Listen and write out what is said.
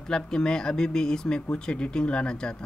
मतलब कि मैं अभी भी इसमें कुछ एडिटिंग लाना चाहता हूँ।